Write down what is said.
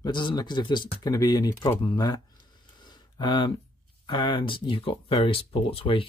But it doesn't look as if there's going to be any problem there. And you've got various ports where you